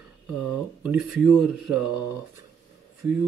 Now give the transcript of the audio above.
Only few.